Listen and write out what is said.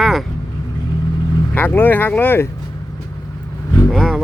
หักเลย หักเลย มา